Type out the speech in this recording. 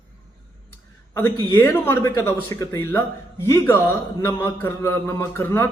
ಅದಕ್ಕೆ ಏನು ಮಾಡಬೇಕಾದ ಅವಶ್ಯಕತೆ ಇಲ್ಲ. ಈಗ ನಮ್ಮ ಕರ್ನಾಟಕ.